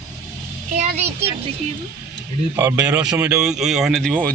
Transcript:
আর বের হওয়ার সময় এটা ওই ওখানে দিব।